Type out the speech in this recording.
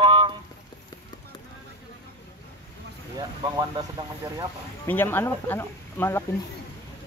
Iya, Bang Wanda sedang mencari apa? Minjam anu, malap ini.